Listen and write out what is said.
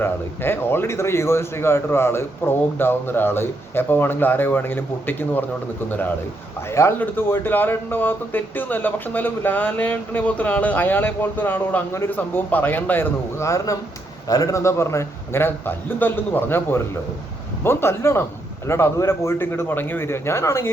ഒരാൾ, ഓൾറെഡി ഇത്ര ഈഗോയിസ്റ്റിക് ആയിട്ടൊരാൾ, പ്രോക്ഡ് ആവുന്ന ഒരാൾ, എപ്പോൾ വേണമെങ്കിലും ആരെ വേണമെങ്കിലും പൊട്ടിക്കെന്ന് പറഞ്ഞുകൊണ്ട് നിൽക്കുന്ന ഒരാൾ, അയാളുടെ അടുത്ത് പോയിട്ട് ലാലേട്ടന്റെ ഭാഗത്തും തെറ്റെന്നല്ല, പക്ഷെ എന്നാലും ലാലേട്ടനെ പോലത്തെ ഒരാൾ അയാളെ പോലത്തെ ഒരാളോട് അങ്ങനെ ഒരു സംഭവം പറയണ്ടായിരുന്നു. കാരണം ലാലേട്ടൻ എന്താ പറഞ്ഞേ, അങ്ങനെ തല്ലും തല്ലും പറഞ്ഞാൽ പോരല്ലോ, സംഭവം തല്ലണം, അല്ലാണ്ട് അതുവരെ പോയിട്ട് ഇങ്ങോട്ട് മടങ്ങി വരിക. ഞാനാണെങ്കിൽ.